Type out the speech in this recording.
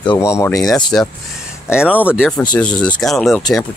Walmart, any of that stuff. And all the difference is it's got a little temperature.